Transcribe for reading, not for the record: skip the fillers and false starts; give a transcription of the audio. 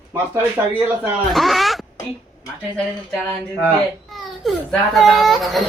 মাস্টারি চাকরি এলা চাংড়া। কি? মাস্টারি চাকরি চাংড়া আনি দিবে? যা, যা, যা, যা, যা।